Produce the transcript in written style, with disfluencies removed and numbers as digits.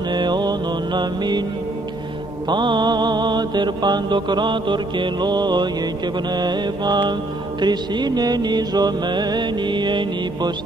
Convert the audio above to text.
Αιώνων. Αμήν. Πάτερ Παντοκράτορ και Λόγε και Πνεύμα, τρισυνενιζομένοι εν.